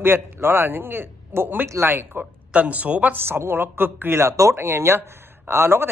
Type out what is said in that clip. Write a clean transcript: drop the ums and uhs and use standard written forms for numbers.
Biệt đó là những cái bộ mic này có tần số bắt sóng của nó cực kỳ là tốt anh em nhé. Nó có thể.